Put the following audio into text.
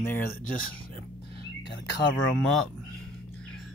There that just got to cover them up.